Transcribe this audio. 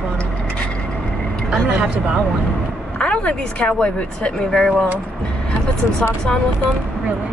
Bottle. I'm going to have to buy one. I don't think these cowboy boots fit me very well. I put some socks on with them. Really?